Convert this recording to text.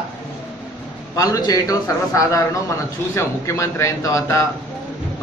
పనులు చేయటం సర్వసాధారణం. మనం చూసాం ముఖ్యమంత్రి అయిన తర్వాత.